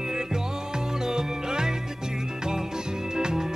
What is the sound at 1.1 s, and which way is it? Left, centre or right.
Music, right.